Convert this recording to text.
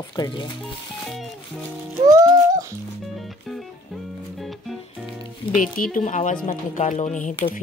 Of कर दिया। बेटी तुम आवाज़ मत निकालो, नहीं तो।